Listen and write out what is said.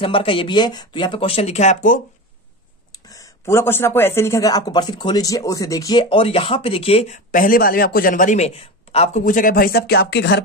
Number का ये भी है। तो यहाँ पे क्वेश्चन लिखा है आपको, पूरा क्वेश्चन आपको ऐसे लिखा गया, आपको वर्कशीट खोल लीजिए और उसे देखिए। और यहाँ पे देखिए पहले वाले में आपको जनवरी में आपको पूछा गया भाई साहब कि आपके घर